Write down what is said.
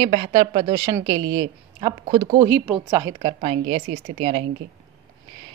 बेहतर प्रदर्शन के लिए आप खुद को ही प्रोत्साहित कर पाएंगे, ऐसी स्थितियां रहेंगी।